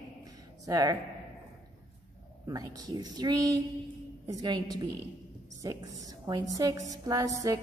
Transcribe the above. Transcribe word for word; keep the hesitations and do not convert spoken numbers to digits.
So my Q three is going to be six point six plus six.